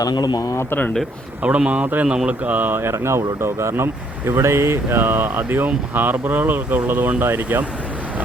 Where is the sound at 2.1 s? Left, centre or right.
Centre.